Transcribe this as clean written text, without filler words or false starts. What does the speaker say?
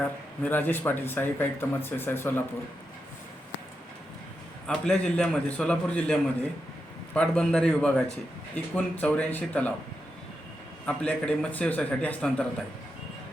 मी राजेश पाटील, सहाय्यक आयुक्त मत्स्य व्यवसाय, सोलापूर. आपल्या जिल्ह्यामध्ये, सोलापूर जिल्ह्यामध्ये पाटबंधारे विभागाचे एकूण 84 तलाव आपल्याकडे मत्स्य व्यवसायासाठी हस्तांतरत आहेत.